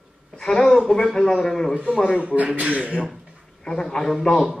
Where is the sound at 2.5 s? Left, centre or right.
Right.